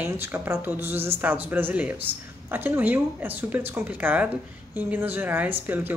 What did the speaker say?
Idêntica para todos os estados brasileiros. Aqui no Rio é super descomplicado e em Minas Gerais, pelo que eu